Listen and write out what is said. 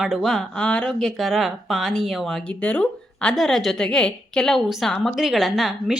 ಮಾಡುವ ಆರೋಗ್ಯಕರ ಪಾನೀಯವಾಗಿದ್ದರೂ ಅದರ ಜೊತೆಗೆ ಕೆಲವು ಸಾಮಗ್ರಿಗಳನ್ನು.